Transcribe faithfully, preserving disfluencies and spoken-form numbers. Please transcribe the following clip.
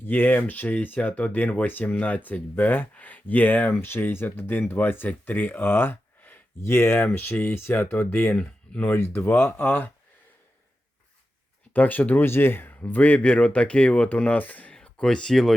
Е М шістдесят один вісімнадцять Б, Е М шістдесят один двадцять три А, Е М шістдесят один нуль два А. Так що, друзі, вибір отакий от у нас косіло.